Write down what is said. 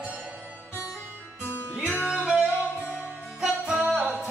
夢を語っ